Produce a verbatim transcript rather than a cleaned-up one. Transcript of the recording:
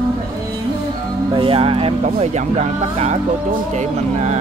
Thì à, em cũng hy vọng rằng tất cả cô chú anh chị mình.